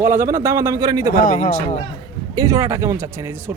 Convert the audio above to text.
বলা যাবে না, দামাদামি করে নিতে পারবে ইনশাল্লাহ। এই জোড়াটা কেমন চাচ্ছেন? এই যে ছোট?